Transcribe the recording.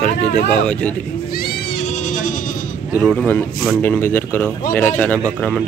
सर्दी के बावजूद भी। ज़रूर मंडी विजिट करो। मेरा चैनल बकरा मंडी।